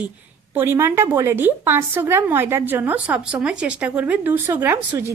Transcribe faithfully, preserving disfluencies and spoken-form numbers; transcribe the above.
পরিমাণটা বলে দিই, পাঁচশো গ্রাম ময়দার জন্য সবসময় চেষ্টা করবে দুশো গ্রাম সুজি।